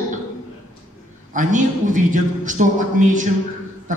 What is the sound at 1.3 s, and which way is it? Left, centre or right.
A man's voice, right.